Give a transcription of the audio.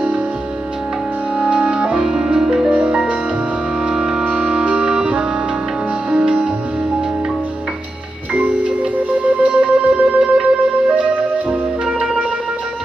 (no speech)